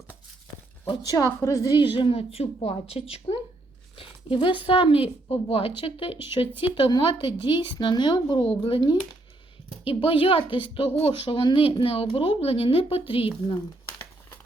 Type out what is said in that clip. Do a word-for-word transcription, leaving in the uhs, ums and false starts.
очах розріжемо цю пачечку, і ви самі побачите, що ці томати дійсно не оброблені, і боятись того, що вони не оброблені, не потрібно.